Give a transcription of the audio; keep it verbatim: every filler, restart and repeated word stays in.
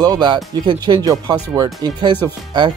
Below that, you can change your password in case of